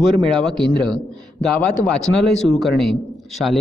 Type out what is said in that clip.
मेळावा केंद्र, गावात वाचनालय सुरू करणे, शालेय.